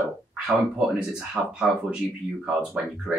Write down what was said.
How important is it to have powerful GPU cards when you're creating?